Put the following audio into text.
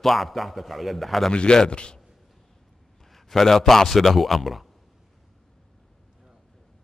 الطاعة بتاعتك على قد حالها، مش قادر، فلا تعص له امرا.